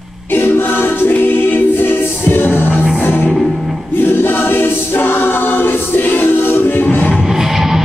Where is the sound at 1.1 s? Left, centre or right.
Left.